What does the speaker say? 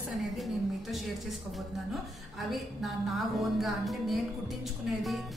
అనేది నేను మీతో షేర్ చేసుకోబోతున్నాను. అవి నా ఓన్గా అంటే నేను కుట్టించుకునేది.